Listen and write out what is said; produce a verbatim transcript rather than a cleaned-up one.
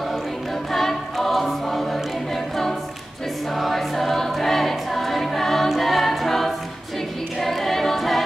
Following the pack, all swallowed in their coats, with stars of red tied round their throats to keep their little heads.